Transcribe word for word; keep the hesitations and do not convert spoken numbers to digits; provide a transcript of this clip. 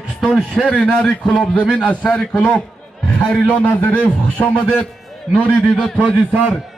Тоҷикистон, шери нари Кулобзамин аз шаҳри Кулоб, Хайрило Назариев, хуш омадед, нури дида, тоҷи сар.